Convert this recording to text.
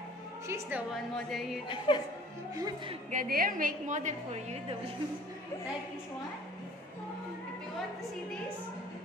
She's the one model you. Gadir make model for you. Like this one. If you want to see this.